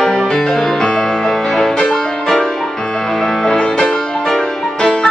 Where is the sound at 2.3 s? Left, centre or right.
Centre.